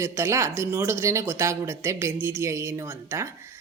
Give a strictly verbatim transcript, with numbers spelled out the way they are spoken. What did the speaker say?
ಇರುತ್ತಲ್ಲ, ಅದು ನೋಡಿದ್ರೇ ಗೊತ್ತಾಗ್ಬಿಡುತ್ತೆ ಬೆಂದಿದೆಯಾ ಏನು ಅಂತ.